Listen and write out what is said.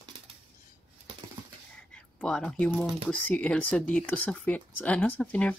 Parang humongous si Elsa dito sa